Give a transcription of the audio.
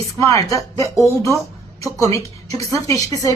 Risk vardı ve oldu. Çok komik. Çünkü sınıf değişikliği sebebi.